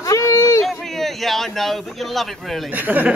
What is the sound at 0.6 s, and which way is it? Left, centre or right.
Speech, centre.